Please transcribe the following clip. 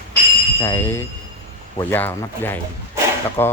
ใช้ หัวยาวน็อตใหญ่ แล้วก็